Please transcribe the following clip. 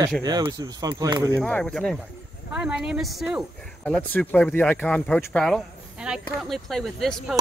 Yeah, it was fun playing with you. Hi, what's your name? Hi, my name is Sue. I let Sue play with the Icon Poach paddle. And I currently play with this Poach.